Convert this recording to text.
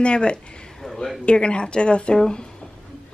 There, but you're gonna have to go through.